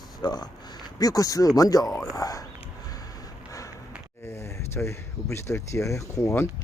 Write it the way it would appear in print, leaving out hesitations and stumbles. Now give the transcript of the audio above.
자, B코스 먼저. 예, 저희 우부시들 뒤에 공원.